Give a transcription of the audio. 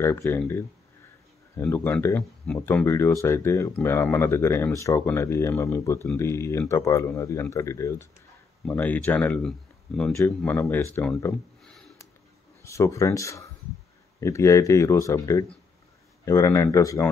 Subscribe చేయండి. ఎందుకంటే మొత్తం వీడియోస్ అయితే మన దగ్గర ఏం స్టాక్ ఉన్నది, ఏమేమి అయిపోతుంది, ఎంత పాలు ఉన్నది, ఎంత డీటెయిల్స్ మన ఈ ఛానల్ నుంచి మనం వేస్తూ ఉంటాం. సో ఫ్రెండ్స్, ఇది అయితే ఈరోజు అప్డేట్. ఎవరైనా ఇంట్రెస్ట్గా